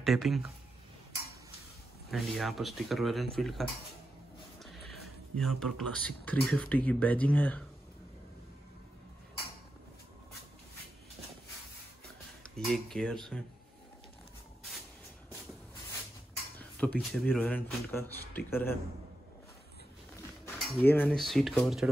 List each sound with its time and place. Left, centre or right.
0.0 s speech: centre
2.0 s speech: centre
5.6 s speech: centre
12.5 s speech: centre
16.5 s speech: centre
20.4 s speech: centre